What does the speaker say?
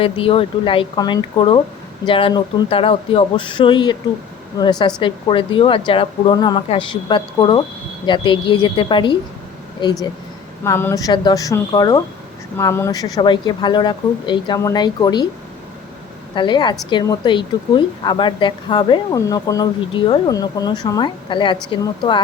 দিও, একটু like comment করো। যারা নতুন তারা অতি অবশ্যই একটু সাবস্ক্রাইব করে দিও, আর যারা পুরনো আমাকে আশীর্বাদ করো যাতে এগিয়ে যেতে পারি। এই যে মা মনসার দর্শন করো, মা মনসা সবাইকে ভালো রাখুক এই কামনাই করি। তাহলে আজকের মতো এইটুকুই, আবার দেখা হবে অন্য কোনো ভিডিওয় অন্য কোনো সময়। তাহলে আজকের মতো।